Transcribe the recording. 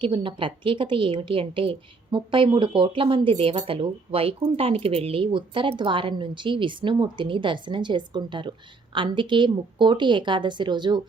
ఉన్న ప్రత్యేకత ఏమిటి అంటే 33 కోట్ల మంది దేవతలు వైకుంఠానికి వెళ్ళి ఉత్తర ద్వారం నుంచి విష్ణుమూర్తిని దర్శనం చేసుకుంటారు. అందుకే ముక్కోటి ఏకాదశి రోజు.